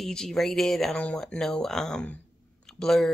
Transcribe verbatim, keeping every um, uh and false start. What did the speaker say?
P G rated. I don't want no um, blurs.